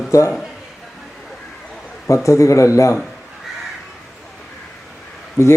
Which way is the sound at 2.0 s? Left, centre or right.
Left.